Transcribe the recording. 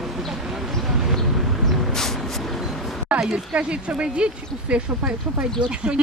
Скажіть, що ведіть усе, що пойдет, що.